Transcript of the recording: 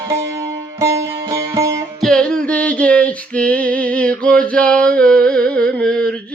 Geldi geçti koca ömür.